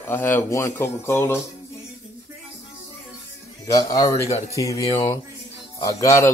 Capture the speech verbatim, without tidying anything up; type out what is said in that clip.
I have one Coca-Cola. Got I already got the T V on. I got a